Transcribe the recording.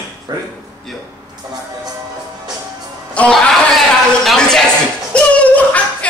Ready? Yeah. Oh, Miss Jackson. Ooh, I